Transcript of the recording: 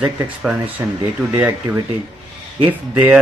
Explanation, day-to-day activities. If there